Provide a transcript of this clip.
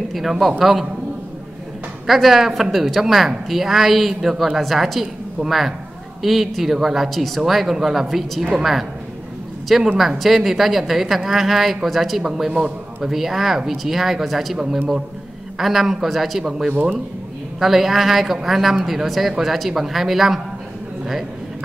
Thì nó bỏ không. Các phần tử trong mảng thì AI được gọi là giá trị của mảng, Y thì được gọi là chỉ số hay còn gọi là vị trí của mảng. Trên một mảng trên thì ta nhận thấy thằng A2 có giá trị bằng 11, bởi vì A ở vị trí 2 có giá trị bằng 11, A5 có giá trị bằng 14. Ta lấy A2 cộng A5 thì nó sẽ có giá trị bằng 25. Đấy.